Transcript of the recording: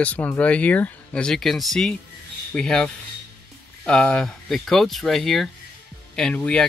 This one right here, as you can see, we have the codes right here, and we